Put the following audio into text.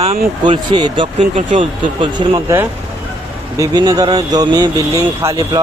কুলসি, দক্ষিণ কুলসি, উত্তর কুলসির মধ্যে বিভিন্ন ধরনের জমি, বিল্ডিং, খালি প্লট।